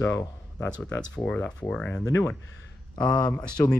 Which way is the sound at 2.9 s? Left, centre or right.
Left.